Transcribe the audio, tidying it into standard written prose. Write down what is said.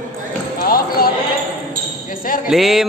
Geser.